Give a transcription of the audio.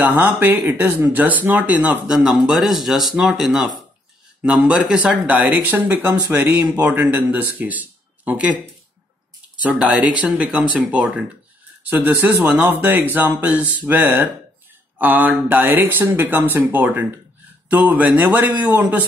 यहाँ पे it is just not enough, the number is just not enough. Number के साथ direction becomes very important in this case. Okay, so direction becomes important. So this is one of the examples where direction becomes important. So whenever we want to